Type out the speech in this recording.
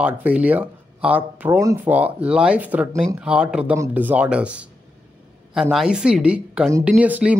Heart failure are prone for life-threatening heart rhythm disorders. An ICD continuously